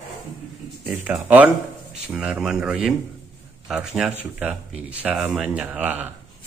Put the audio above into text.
Ini sudah on. Bismillahirrahmanirrahim. Harusnya sudah bisa menyala.